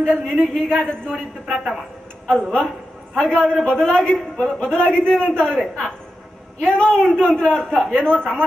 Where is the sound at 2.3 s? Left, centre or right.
Centre.